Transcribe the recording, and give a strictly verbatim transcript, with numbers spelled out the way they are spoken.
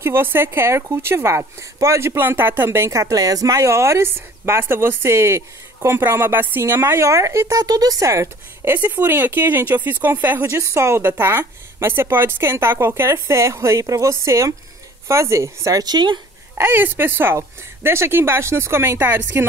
Que você quer cultivar. Pode plantar também catleias maiores, basta você comprar uma bacinha maior e tá tudo certo. Esse furinho aqui, gente, eu fiz com ferro de solda, tá? Mas você pode esquentar qualquer ferro aí pra você fazer, certinho? É isso, pessoal. Deixa aqui embaixo nos comentários que